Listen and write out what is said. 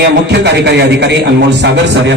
मुख्य कार्यकारी अधिकारी अनमोल सागर सर.